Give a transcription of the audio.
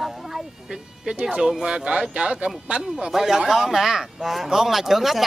Cái chiếc xuồng mà cỡ chở cả một tấn mà bây giờ con nè, con là trưởng ấp.